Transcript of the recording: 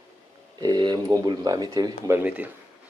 E m gon boul m pa mete wi, m pral mete l.